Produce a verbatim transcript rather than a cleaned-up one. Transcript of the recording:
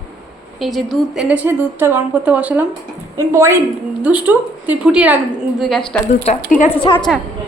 এই যে দুধ এনেছে, দুধটা গরম করতে বসালাম। আমি বড়ি দুষ্টু, তুই ফুটিয়ে রাখ গ্যাসটা, দুধটা, ঠিক আছে? ছাড় ছাড়।